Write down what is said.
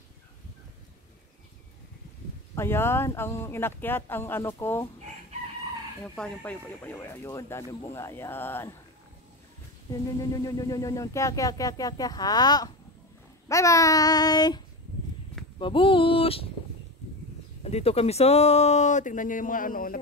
Ayan, ang inakyat, ang ano ko. Ayun pa, ayun pa, ayun pa, ayun pa, ayun pa, ayun, daming bunga, ayan. Yun, yun, yun, yun, yun, yun, yun, yun, yun. Kaya, kaya, kaya, kaya, kaya, ha. Bye-bye! Babush! Andito kami sa, tingnan nyo yung mga ano,